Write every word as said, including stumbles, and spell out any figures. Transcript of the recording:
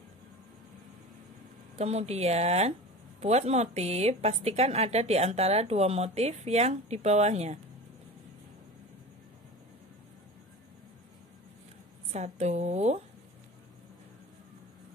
Kemudian buat motif, pastikan ada di antara dua motif yang di bawahnya. Satu,